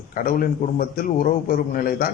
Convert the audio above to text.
கடவுளின் குடும்பத்தில் உறவு பெறும் நிலைதான்.